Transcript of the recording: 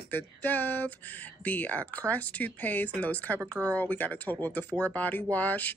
The Dove, the Crest toothpaste, and those CoverGirl. We got a total of the 4 body wash.